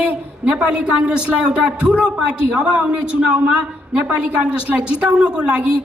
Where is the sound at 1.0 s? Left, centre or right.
Right.